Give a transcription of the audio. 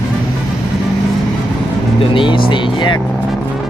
ตัวนี้สี่แยก